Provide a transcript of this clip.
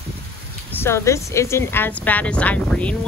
So this isn't as bad as Irene.